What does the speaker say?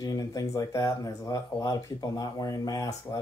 And things like that. And there's a lot of people not wearing masks, a lot